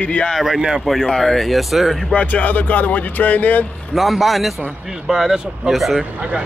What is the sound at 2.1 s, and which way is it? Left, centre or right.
Speech, left.